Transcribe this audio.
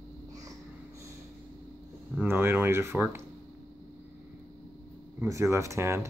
No, you don't use your fork? With your left hand.